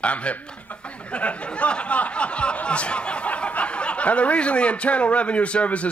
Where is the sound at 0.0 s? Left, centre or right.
Left.